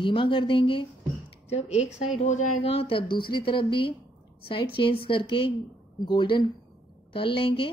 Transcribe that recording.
धीमा कर देंगे। जब एक साइड हो जाएगा तब दूसरी तरफ भी साइड चेंज करके गोल्डन तल लेंगे।